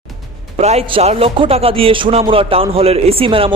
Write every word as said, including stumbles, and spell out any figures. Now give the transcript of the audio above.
প্রায় চার লক্ষ টাকা দিয়ে সোনামুড়া টাউন হলের এসি মেরামত।